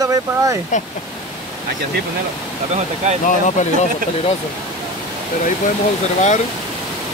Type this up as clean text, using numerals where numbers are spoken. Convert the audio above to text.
Ve por ahí. Aquí así, ponelo. Tal vez no te cae. No, no, peligroso, peligroso. Pero ahí podemos observar.